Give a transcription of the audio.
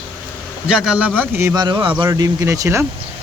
যাক আল্লাহ পাক, এবারও আবারও ডিম কিনেছিলাম।